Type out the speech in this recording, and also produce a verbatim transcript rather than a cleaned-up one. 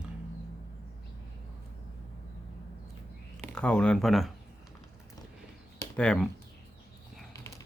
เข้านั่นพะนะ แต้ม